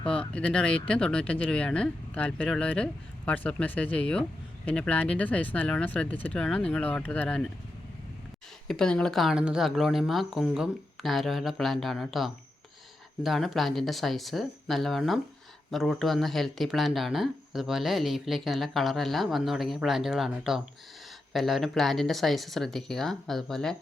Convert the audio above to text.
അപ്പോൾ ഇതിന്റെ റേറ്റ് 95 രൂപയാണ്. താല്പര്യമുള്ളവർ വാട്സപ്പ് മെസ്സേജ് ചെയ്യൂ. പിന്നെ പ്ലാന്റിന്റെ സൈസ് നല്ലോണം ശ്രദ്ധിച്ചിട്ട് വേണം നിങ്ങൾ ഓർഡർ തരാൻ. ഇപ്പോൾ നിങ്ങൾ കാണുന്നത് അഗ്ലോണിമ കുങ്കും നാരോയുടെ പ്ലാന്റാണ് കേട്ടോ. ഇതാണ് പ്ലാന്റിന്റെ സൈസ്. നല്ലവണ്ണം റൂട്ട് വന്ന ഹെൽത്തി പ്ലാന്റാണ്. അതുപോലെ ലീഫിലേക്ക് നല്ല കളറെല്ലാം വന്നു തുടങ്ങിയ പ്ലാന്റുകളാണ് കേട്ടോ. അപ്പോൾ എല്ലാവരും പ്ലാന്റിന്റെ സൈസ് ശ്രദ്ധിക്കുക. അതുപോലെ.